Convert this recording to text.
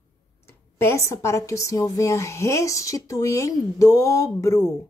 Peça para que o Senhor venha restituir em dobro.